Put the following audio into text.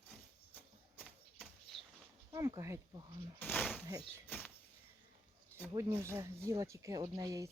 Мамка геть погано. Геть. Сьогодні вже з'їла тільки одне яйце.